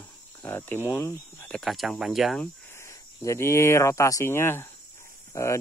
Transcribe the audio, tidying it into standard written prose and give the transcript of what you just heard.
timun, ada kacang panjang. Jadi rotasinya.